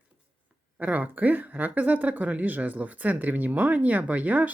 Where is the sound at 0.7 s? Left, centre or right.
Right.